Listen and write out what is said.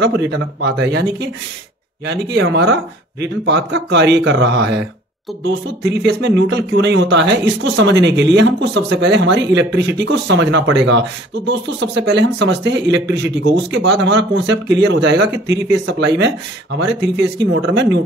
तरफ return path है, यानी कि हमारा रिटर्न पाथ का कार्य कर रहा है। तो दोस्तों थ्री फेस में न्यूट्रल क्यों नहीं होता है, इसको समझने के लिए हमको सबसे पहले हमारी इलेक्ट्रिसिटी को समझना पड़ेगा। तो दोस्तों सबसे पहले हम समझते हैं इलेक्ट्रिसिटी को, उसके बाद हमारा कॉन्सेप्ट क्लियर हो जाएगा कि three phase supply में हमारे थ्री फेस की मोटर में न्यूट्रल।